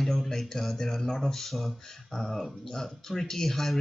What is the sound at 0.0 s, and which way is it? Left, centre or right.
Speech, centre.